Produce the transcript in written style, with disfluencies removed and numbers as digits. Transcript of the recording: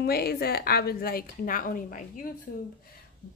Ways that I would like not only my YouTube,